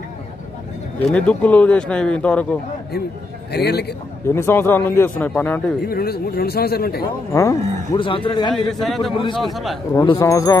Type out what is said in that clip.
ఎన్ని దుక్కులు చేసినాయి ఇవి ఇంతవరకు? ఎన్ని సంవత్సరాల నుంచి చేస్తున్నాయి పని అంటే ఇవి? 2 సంవత్సరాలు ఉంటాయి. 3 సంవత్సరాలు కానీ 2 సంవత్సరాలు.